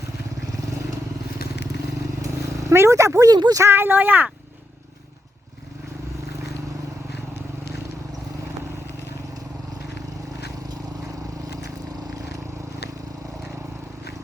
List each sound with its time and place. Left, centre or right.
2.2 s vehicle: right
3.3 s speech: right
3.6 s speech: right